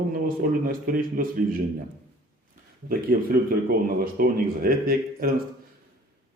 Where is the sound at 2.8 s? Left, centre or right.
Right.